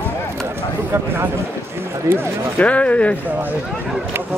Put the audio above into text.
حبيبي.